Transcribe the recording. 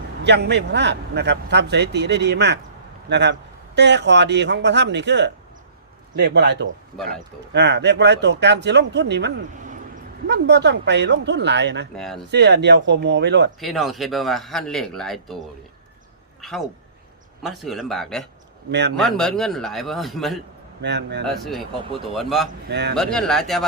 ยังไม่พลาดนะครับทำสถิติได้ดีมากนะครับ แต่ข้อดีของพระธรรมนี่คือเลขบ่หลายตัว บ่หลายตัว เลขบ่หลายตัวการสิลงทุนนี่มันบ่ต้องไปลงทุนหลายนะ แม่น ซื้ออันเดียวโคโมไว้โลด พี่น้องคิดเบิ่งว่าหันเลขหลายตัวนี่เฮามันซื้อลำบากเด้ แม่น มันเบิดเงินหลายเพราะมัน แม่นแม่น เออซื้อให้ครบผู้ตัวแม่นบ่ แม่น เบิดเงินหลายแต่ว่า